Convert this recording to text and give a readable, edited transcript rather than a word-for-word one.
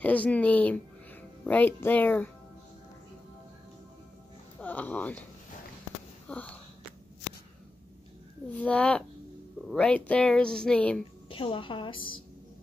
His name right there. On. That right there is his name. Killahos.